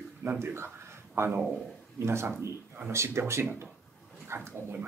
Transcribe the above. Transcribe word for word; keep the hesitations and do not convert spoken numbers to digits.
なんていうか、あの皆さんにあの知ってほしいなと思います。